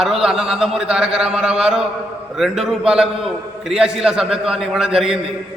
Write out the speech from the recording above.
ఆ రోజు అన్న నందమూరి తారక రామారావు గారు 2 రూపాయలకు క్రియాశీల సభ్యత్వాన్ని ఇవ్వడం జరిగింది.